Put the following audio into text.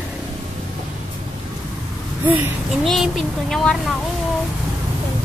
Ini pintunya warna ungu.